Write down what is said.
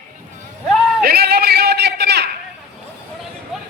జనాలు లోపలికి రావద్దు చెప్తున్నా.